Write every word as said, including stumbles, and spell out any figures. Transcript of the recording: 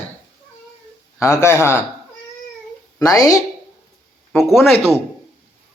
हा काय? हा नाही, मग कोण आहे तू?